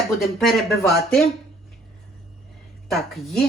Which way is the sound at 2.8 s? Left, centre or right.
Centre.